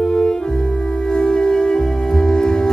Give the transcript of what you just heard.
(no speech)